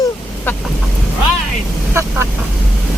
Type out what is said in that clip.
Right!